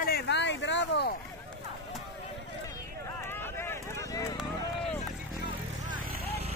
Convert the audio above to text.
Vai, bravo!